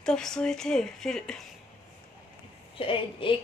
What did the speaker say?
तब सोए थे। फिर एक।